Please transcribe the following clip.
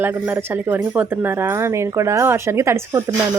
ఎలాగున్నారు? చలికి వణికిపోతున్నారా? నేను కూడా వర్షానికి తడిసిపోతున్నాను.